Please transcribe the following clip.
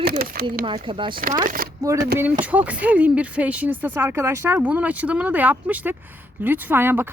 Göstereyim arkadaşlar. Bu arada benim çok sevdiğim bir fashionistası arkadaşlar. Bunun açılımını da yapmıştık. Lütfen ya bak.